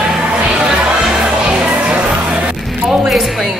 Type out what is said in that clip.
Always playing.